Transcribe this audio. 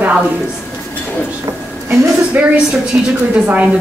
Values. And this is very strategically designed.